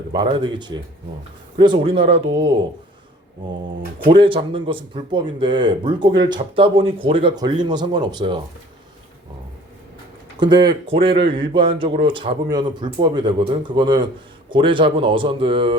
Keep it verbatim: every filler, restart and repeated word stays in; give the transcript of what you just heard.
말아야 되겠지. 어. 그래서 우리나라도 어, 고래 잡는 것은 불법인데 물고기를 잡다 보니 고래가 걸린 건 상관없어요. 어. 근데 고래를 일반적으로 잡으면 불법이 되거든. 그거는 고래 잡은 어선들.